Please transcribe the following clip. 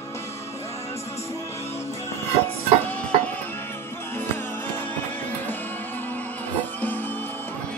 As this world goes.